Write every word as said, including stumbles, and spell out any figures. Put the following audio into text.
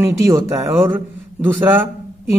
होता है और दूसरा।